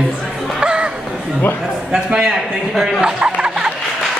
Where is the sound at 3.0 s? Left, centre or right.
Centre.